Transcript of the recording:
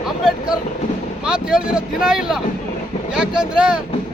ಅಂಬೇಡ್ಕರ್ ಮಾತು ಹೇಳಿದಿರೋ ದಿನ ಇಲ್ಲ. ಯಾಕಂದ್ರೆ